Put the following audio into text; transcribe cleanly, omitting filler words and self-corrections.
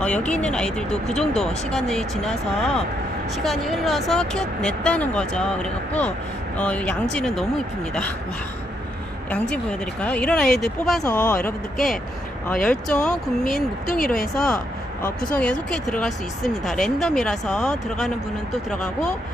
여기 있는 아이들도 그 정도 시간이 지나서 시간이 흘러서 키워냈다는 거죠. 그래갖고 양지는 너무 이쁩니다. 와, 양지 보여드릴까요? 이런 아이들 뽑아서 여러분들께 10종 군민 묵둥이로 해서 구성에 속해 들어갈 수 있습니다. 랜덤이라서 들어가는 분은 또 들어가고.